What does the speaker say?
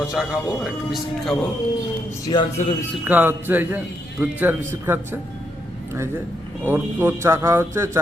চা খাবো, একটু বিস্কিট খাবো। শ্রিয়াংশেরও বিস্কিট খাওয়া হচ্ছে, এই যে দুধ চা আর বিস্কিট খাচ্ছে। এই যে ওর চা খাওয়া হচ্ছে। চা।